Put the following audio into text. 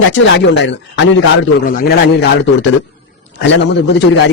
അച്ഛനൊരു ആഗ്രഹം ഉണ്ടായിരുന്നു അനുവിന് കാർ എടുത്ത് കൊടുക്കണം. അങ്ങനെയാണ് അനുവിന് കാർ എടുത്ത് കൊടുത്തത്. അല്ല, നമ്മൾ നിർബന്ധിച്ച ഒരു കാര്യം.